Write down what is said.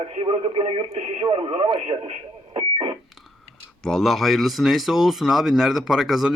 Taksiyi bırakıp gene yurt dışı işi varmış, ona başlayacakmış. Vallahi hayırlısı neyse olsun abi. Nerede para kazanıyor?